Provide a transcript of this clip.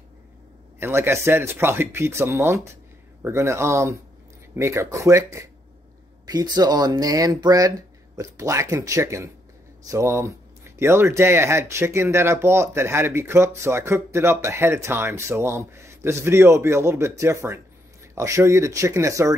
And like I said, it's probably pizza month. We're gonna make a quick pizza on naan bread with blackened chicken. So the other day I had chicken that I bought that had to be cooked, so I cooked it up ahead of time. So this video will be a little bit different. I'll show you the chicken that's already